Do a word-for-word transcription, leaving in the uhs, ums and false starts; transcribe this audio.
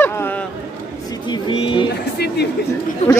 Uh, C T V. C T V.